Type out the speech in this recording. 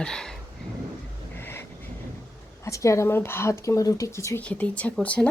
আজকে আর আমার ভাত কিংবা রুটি কিছুই খেতে ইচ্ছা করছে না।